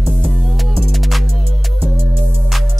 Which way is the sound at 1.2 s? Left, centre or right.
Left.